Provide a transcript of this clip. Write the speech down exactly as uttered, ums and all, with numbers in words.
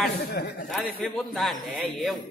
S'ha de fer bondat, eh, eu.